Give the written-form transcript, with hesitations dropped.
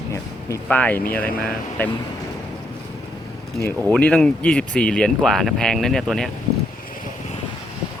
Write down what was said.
เนี่ยมีป้ายมีอะไรมาเต็ม นี่โอ้โห นี่ตั้ง 24 เหรียญกว่านะแพงนะเนี่ยตัวเนี้ย